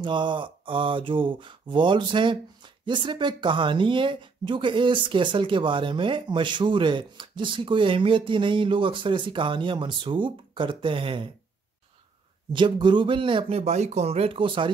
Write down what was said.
जो वॉल्व्स हैं। ये सिर्फ एक कहानी है जो कि इस कैसल के बारे में मशहूर है, जिसकी कोई अहमियत ही नहीं। लोग अक्सर ऐसी कहानियाँ मंसूब करते हैं। जब ग्रूबेल ने अपने भाई कॉनरेड को सारी